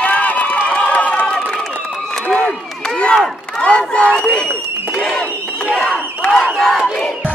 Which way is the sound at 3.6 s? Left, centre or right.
Left.